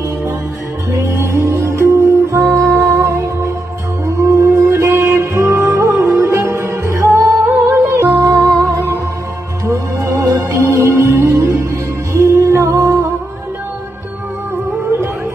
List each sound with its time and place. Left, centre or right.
0.9 s music: right
7.9 s music: right
9.7 s music: right